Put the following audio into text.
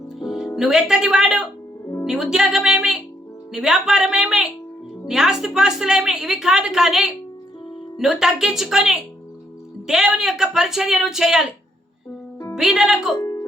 నువ్వు ఎత్తటి వాడు, నీ ఉద్యోగమేమి, నీ వ్యాపారమేమి, నీ ఆస్తిపాస్తులేమి, ఇవి కాదు. కానీ నువ్వు తగ్గించుకొని దేవుని యొక్క పరిచర్య నువ్వు చేయాలి. బీదలకు.